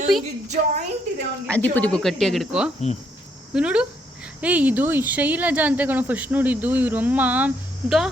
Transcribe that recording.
Joint ಇದೆ. ದೀಪು, ದೀಪು, ಗಟ್ಟಿಯಾಗಿ ಹಿಡ್ಕೋ. ನೋಡು, ಏ, ಇದು ಶೈಲಜಾ ಅಂತ ಕಣೋ ಫಸ್ಟ್ ನೋಡಿದ್ದು. ಇವ್ರಮ್ಮ.